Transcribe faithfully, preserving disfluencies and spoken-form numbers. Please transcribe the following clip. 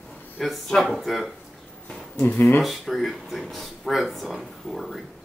It's like the Mm-hmm. frustrated thing spreads on Corey.